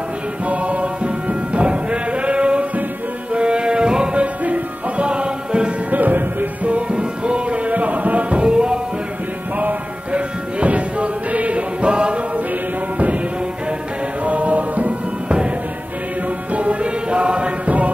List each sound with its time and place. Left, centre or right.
0.5 s music: right
4.2 s music: right
5.9 s music: right
6.7 s music: right
8.5 s music: right
10.1 s music: right
14.2 s music: right
16.5 s music: right